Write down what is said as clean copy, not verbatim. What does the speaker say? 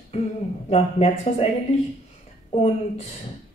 Na, März war es eigentlich. Und